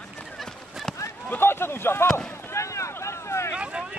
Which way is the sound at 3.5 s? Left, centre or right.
Right.